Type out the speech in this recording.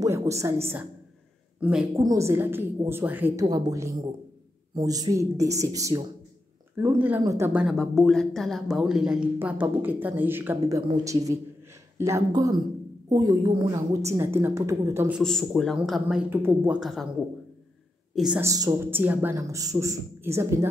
Boya kosalisa, mais kuna ozelaki ozwa retour ya bolingo, mozwi déception. Londelano ata bana babola, tala baolela lipapa, boketa na ejika bebe ya Mo TV. La gomme oyo yo omona yango ntina te na poto, kutu ta mosusu sukola yango ka mai to mpo obwakaka yango, eza sortie ya bana mosusu, eza mpenza.